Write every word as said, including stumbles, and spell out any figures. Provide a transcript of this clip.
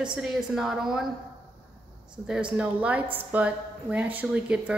Electricity is not on, so there's no lights, but we actually get very